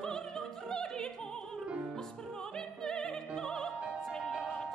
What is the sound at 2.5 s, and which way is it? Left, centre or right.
Music, centre.